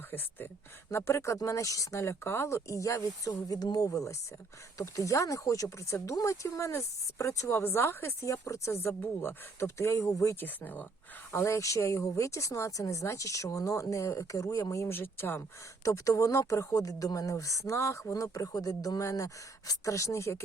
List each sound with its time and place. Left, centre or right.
0.1 s speech: left
3.5 s speech: left
7.6 s speech: left
8.7 s speech: left
10.4 s speech: left
11.3 s speech: left
14.9 s speech: left